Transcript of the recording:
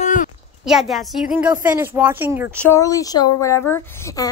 Yeah, Dad, so you can go finish watching your Charlie show or whatever.